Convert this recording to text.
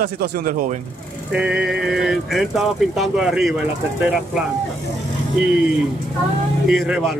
La situación del joven. Él estaba pintando arriba en la tercera planta y rebaló.